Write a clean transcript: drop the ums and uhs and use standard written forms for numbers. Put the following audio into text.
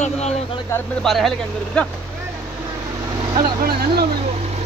গাড়ির মধ্যে বাড়ি হাইলে কেন করবি? যা।